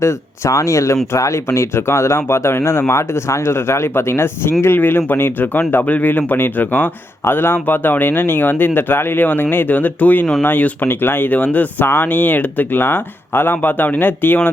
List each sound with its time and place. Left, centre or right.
0.0 s speech: left